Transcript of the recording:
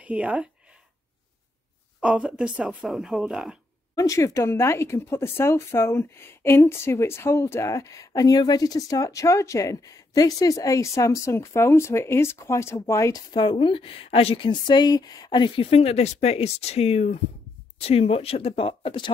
Here of the cell phone holder. Once you've done that, you can put the cell phone into its holder and you're ready to start charging. This is a Samsung phone, so it is quite a wide phone, as you can see. And if you think that this bit is too much at the top,